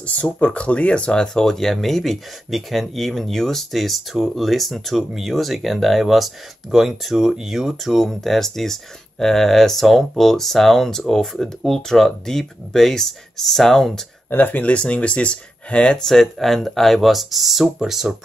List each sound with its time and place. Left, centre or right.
0.0 s speech: left; by 14.0 s centre
14.3 s speech: left
16.0 s speech: centre